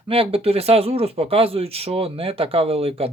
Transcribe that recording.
Ну, якби Турісаз Урус показують, що не така велика.